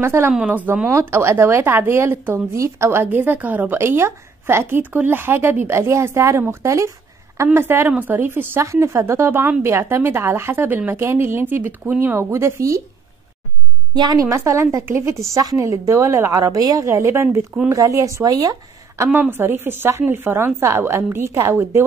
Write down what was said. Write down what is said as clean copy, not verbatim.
مثلا منظمات أو أدوات عادية للتنظيف أو أجهزة كهربائية، فأكيد كل حاجة بيبقى ليها سعر مختلف. اما سعر مصاريف الشحن فده طبعا بيعتمد على حسب المكان اللي انتي بتكوني موجودة فيه. يعني مثلا تكلفة الشحن للدول العربية غالبا بتكون غالية شوية، اما مصاريف الشحن لفرنسا أو أمريكا أو الدول.